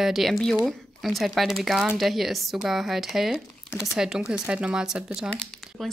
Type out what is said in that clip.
DM Bio. Und ist halt beide vegan. Der hier ist sogar halt hell. Und das halt dunkel ist halt normal zartbitter. Übrigens.